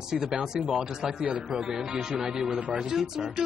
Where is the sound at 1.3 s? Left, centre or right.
Right.